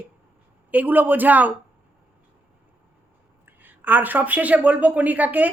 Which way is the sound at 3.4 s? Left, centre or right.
Right.